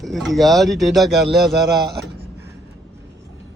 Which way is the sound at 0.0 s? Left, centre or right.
Centre.